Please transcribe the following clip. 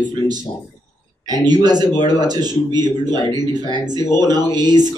Different song. And you as a birdwatcher should be able to identify and say, oh, now A is